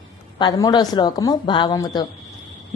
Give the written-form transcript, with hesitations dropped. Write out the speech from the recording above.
13వ శ్లోకము భావముతో.